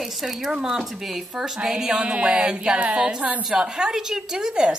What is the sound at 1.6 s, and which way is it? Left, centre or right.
Music, centre.